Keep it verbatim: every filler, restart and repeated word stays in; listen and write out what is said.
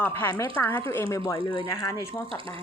แผ่เมตตาให้ตัวเองบ่อยๆเลยนะคะ ในช่วงสัปดาห์